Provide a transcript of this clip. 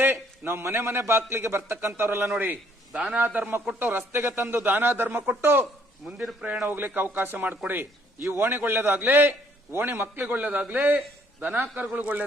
ನಾವು ಮನೆ ಮನೆ ಬಾಗ್ಲಿಗೆ ಬರ್ತಕ್ಕಂಥವ್ರೆಲ್ಲ ನೋಡಿ, ದಾನ ಧರ್ಮ ಕೊಟ್ಟು ರಸ್ತೆಗೆ ತಂದು ದಾನ ಧರ್ಮ ಕೊಟ್ಟು ಮುಂದಿನ ಪ್ರಯಾಣ ಹೋಗ್ಲಿಕ್ಕೆ ಅವಕಾಶ ಮಾಡಿಕೊಡಿ. ಈ ಓಣಿಗೆ ಒಳ್ಳೇದಾಗ್ಲಿ, ಓಣಿ ಮಕ್ಳಿಗೆ ಒಳ್ಳೇದಾಗ್ಲಿ, ದನ ಕರುಗಳಿಗೆ.